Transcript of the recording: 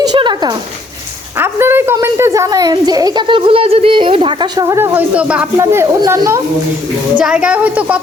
300 টাকা। আপনারাই কমেন্টে জানায়েন যে এই কাঁঠালগুলো যদি ওই ঢাকা শহরে হয়তো বা আপনাদের অন্যান্য জায়গায় হয়তো কত।